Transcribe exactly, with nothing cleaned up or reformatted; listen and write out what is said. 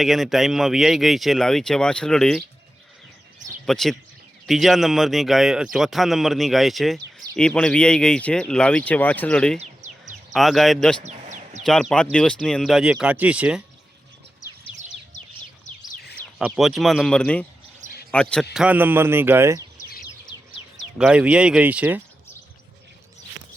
વાગ્યાની ટાઈમમાં વિયાઈ ગઈ છે, લાવી છે વાછરડી. પછી ત્રીજા નંબરની ગાય, ચોથા નંબરની ગાય છે, એ પણ વિયાઈ ગઈ છે, લાવી છે વાછરડી. આ ગાય દસ ચાર પાંચ દિવસની અંદાજે કાચી છે. આ પાંચમા નંબરની, આ છઠ્ઠા નંબરની ગાય ગાય વિયાઈ ગઈ છે.